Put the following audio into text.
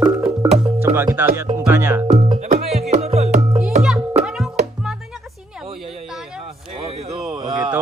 Coba kita lihat mukanya. Emang kayak gitu, Dul? Iya, mana matanya ke sini. Oh iya. Oh gitu. Oh gitu.